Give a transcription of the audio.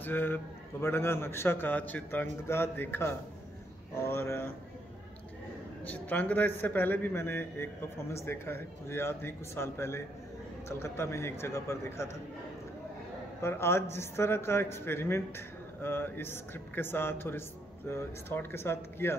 बाबाडंगा नक्शा का चित्रांगदा देखा और चित्रांगदा इससे पहले भी मैंने एक परफॉर्मेंस देखा है, मुझे याद नहीं कुछ साल पहले कलकत्ता में ही एक जगह पर देखा था। पर आज जिस तरह का एक्सपेरिमेंट इस स्क्रिप्ट के साथ और इस थॉट के साथ किया।